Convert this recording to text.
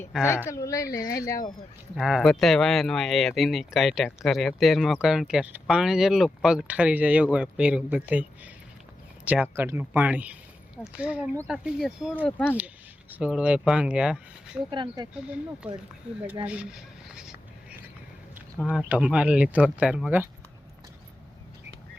Cycle લઈ લઈને એટલે આવો. હા, બધાય વાયન વાય એને કાઢ્યા કરે અત્યારમાં, કારણ કે પાણી જેટલું પગ ઠરી જાય એવું હોય પહેર્યું બધે ઝાકળનું પાણી. આ છોડવા મોટા થઈ ગયા, છોડવા ભાંગે. છોડવાય ભાંગ્યા. છોકરાને કઈ ખબર ન પડે એ બધા. હા, તો માર લીધો અત્યારમાં કા.